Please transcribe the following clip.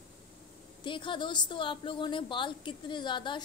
देखा दोस्तों आप लोगों ने बाल कितने ज़्यादा।